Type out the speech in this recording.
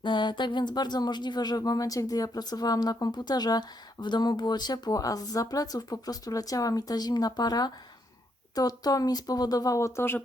Tak więc bardzo możliwe, że w momencie, gdy ja pracowałam na komputerze, w domu było ciepło, a zza pleców po prostu leciała mi ta zimna para, to mi spowodowało to, że